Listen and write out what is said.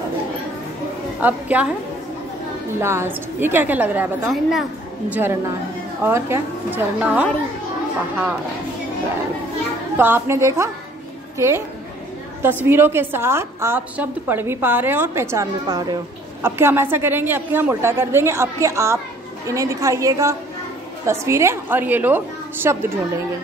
अब क्या है लास्ट? ये क्या क्या लग रहा है बताओ? झरना। झरना है। और क्या? झरना और पहाड़। तो आपने देखा कि तस्वीरों के साथ आप शब्द पढ़ भी पा रहे हो और पहचान भी पा रहे हो। अब क्या हम ऐसा करेंगे, अब क्या हम उल्टा कर देंगे, अब के आप इन्हें दिखाइएगा तस्वीरें और ये लोग शब्द ढूंढेंगे।